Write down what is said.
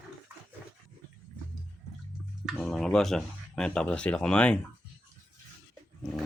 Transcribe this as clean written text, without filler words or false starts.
Oh, mga boss, oh. Ayan, tapos na sila kumain.